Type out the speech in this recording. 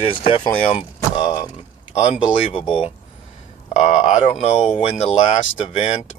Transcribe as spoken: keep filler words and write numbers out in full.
It is definitely um, um, unbelievable. Uh, I don't know when the last event.